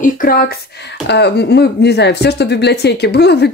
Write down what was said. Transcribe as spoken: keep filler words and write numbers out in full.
И Кракс. Мы, не знаю, все, что в библиотеке было, мы